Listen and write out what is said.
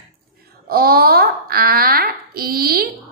અ, આ, ઈ.